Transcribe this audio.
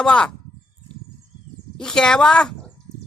บ่ อีแขบ่